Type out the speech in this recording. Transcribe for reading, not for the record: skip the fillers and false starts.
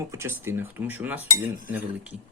По частинах, тому що у нас він невеликий.